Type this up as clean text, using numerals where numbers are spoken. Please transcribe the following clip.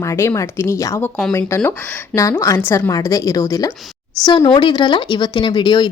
ಮಾಡೇ ಮಾಡ್ತೀನಿ. ಯಾವ ಕಾಮೆಂಟನ್ನು ನಾನು ಆನ್ಸರ್ ಮಾಡದೇ ಇರೋದಿಲ್ಲ. ಸೊ ನೋಡಿದ್ರಲ್ಲ ಇವತ್ತಿನ ವಿಡಿಯೋ.